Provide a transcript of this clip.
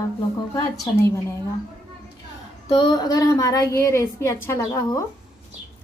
आप लोगों का अच्छा नहीं बनेगा। तो अगर हमारा ये रेसिपी अच्छा लगा हो।